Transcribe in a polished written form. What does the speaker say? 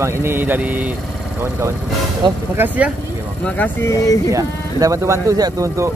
Bang, ini dari kawan-kawan semua. Oh, makasih ya. Ya, Bang. Makasih. Ya, kita bantu-bantu siap tu untuk.